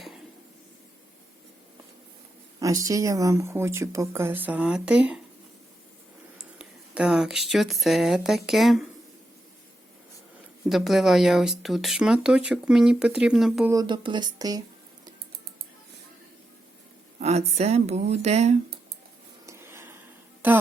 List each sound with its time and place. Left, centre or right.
2.6 s speech: centre
6.4 s speech: centre
10.7 s speech: centre
13.7 s speech: centre
17.2 s speech: right
19.5 s a sound: centre
20.4 s speech: centre